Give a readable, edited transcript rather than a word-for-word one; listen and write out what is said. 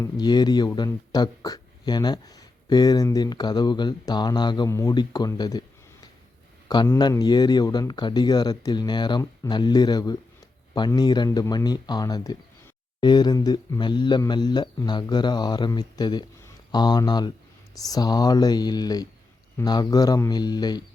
ஏறியவுடன் டக் என பேருந்தின் கதவுகள் தானாக மூடிக்கொண்டது. கண்ணன் ஏறியவுடன் கடிகாரத்தில் நேரம் நள்ளிரவு 12 மணி ஆனது. பேருந்து மெல்ல மெல்ல நகர ஆரம்பித்தது. ஆனால் சாலை இல்லை, நகரம் இல்லை.